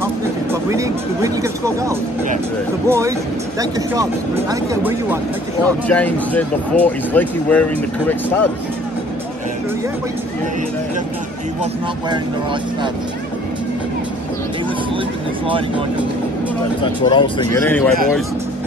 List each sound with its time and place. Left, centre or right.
0.0 s speech: centre
5.9 s speech: centre
16.8 s speech: centre